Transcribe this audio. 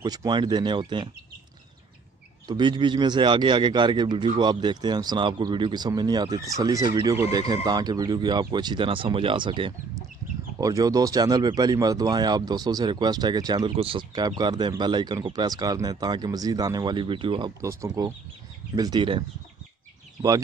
कुछ पॉइंट देने होते हैं। तो बीच बीच में से आगे आगे करके वीडियो को आप देखते हैं, सुना आपको वीडियो की समझ नहीं आती, तसल्ली से वीडियो को देखें ताकि वीडियो की आपको अच्छी तरह समझ आ सके। और जो दोस्त चैनल पे पहली मरतबा हैं, आप दोस्तों से रिक्वेस्ट है कि चैनल को सब्सक्राइब कर दें, बेल आइकन को प्रेस कर दें ताकि मज़ीद आने वाली वीडियो आप दोस्तों को मिलती रहे। बाकी।